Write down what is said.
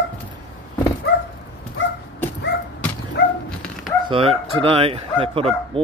So today they put a